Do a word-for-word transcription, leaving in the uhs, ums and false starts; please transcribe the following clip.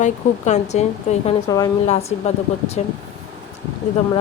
খুব কাঁদছে, তো এখানে সবাই মিলে আশীর্বাদও করছে যে তোমরা।